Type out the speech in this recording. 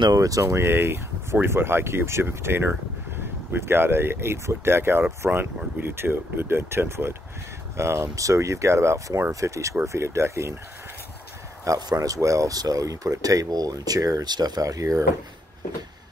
Though it's only a 40-foot high cube shipping container, we've got a 8-foot deck out up front, or we do 10 foot. So you've got about 450 square feet of decking out front as well. So you can put a table and chair and stuff out here.